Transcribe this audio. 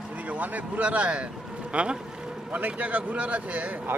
এদিকে অনেক ঘুরার আছে। হ্যাঁ, অনেক জায়গা ঘুরার আছে।